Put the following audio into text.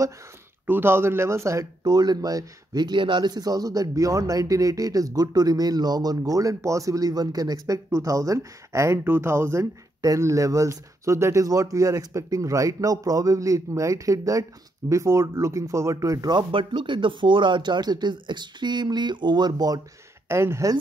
2000 levels. I had told in my weekly analysis also that beyond 1980 it is good to remain long on gold, and possibly one can expect 2000 and 2010 levels. So that is what we are expecting right now. Probably it might hit that before looking forward to a drop. But look at the 4-hour charts, it is extremely overbought, and hence